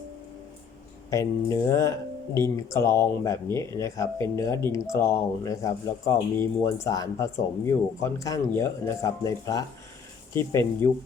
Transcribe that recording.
เป็นเนื้อดินกลองแบบนี้นะครับ เป็นเนื้อดินกลองนะครับ แล้วก็มีมวลสารผสมอยู่ค่อนข้างเยอะนะครับ ในพระ ที่เป็นยุค